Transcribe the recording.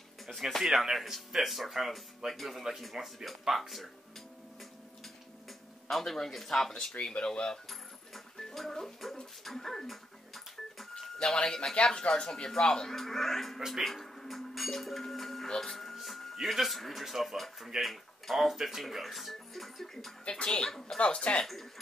As you can see down there, his fists are kind of like moving like he wants to be a boxer. I don't think we're going to get the top of the screen, but oh well. Now when I get my capture card, this won't be a problem. Press B. Whoops. You just screwed yourself up from getting all 15 ghosts. 15? I thought it was 10.